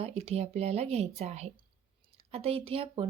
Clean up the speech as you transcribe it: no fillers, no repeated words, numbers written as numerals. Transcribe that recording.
इथे आपल्याला घ्यायचा आहे. आता इथे आपण